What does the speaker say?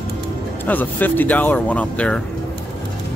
That was a $50 one up there.